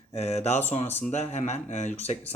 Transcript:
Daha sonrasında hemen yüksek